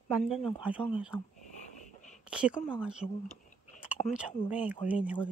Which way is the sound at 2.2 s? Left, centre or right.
Centre.